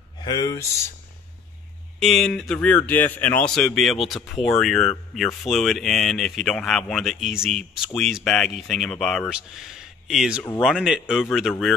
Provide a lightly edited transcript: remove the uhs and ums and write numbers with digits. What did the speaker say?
Hose in the rear diff and also be able to pour your fluid in if you don't have one of the easy squeeze baggy thingamabobbers, is running it over the rear